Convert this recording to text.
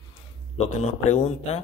Lo que nos preguntan.